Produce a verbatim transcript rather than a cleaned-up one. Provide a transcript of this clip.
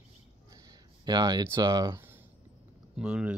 Yeah, it's uh, moon.